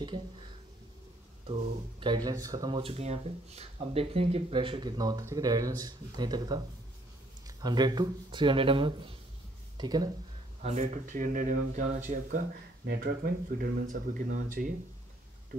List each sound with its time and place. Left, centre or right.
2.0 s speech: centre
10.6 s speech: right